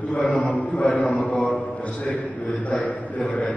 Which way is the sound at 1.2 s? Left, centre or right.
Centre.